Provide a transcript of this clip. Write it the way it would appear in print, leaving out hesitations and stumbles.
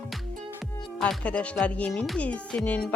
Arkadaşlar, Yemin dizisinin